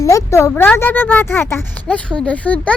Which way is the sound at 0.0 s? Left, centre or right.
Centre.